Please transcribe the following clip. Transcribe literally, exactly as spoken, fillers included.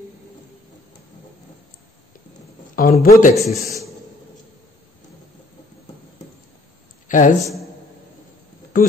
on both axes as two.